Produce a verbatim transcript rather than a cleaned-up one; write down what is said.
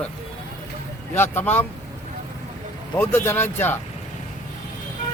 या तमाम बौद्ध जनांच्या.